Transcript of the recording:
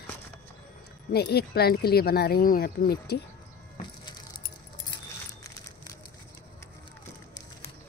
मैं एक प्लांट के लिए बना रही हूँ यहाँ पे मिट्टी।